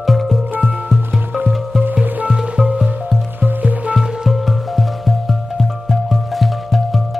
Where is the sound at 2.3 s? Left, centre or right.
Centre.